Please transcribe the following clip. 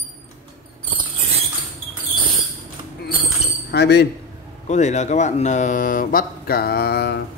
Hai bên có thể là các bạn bắt cả.